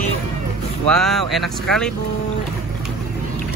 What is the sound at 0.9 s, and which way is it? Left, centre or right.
Speech, centre.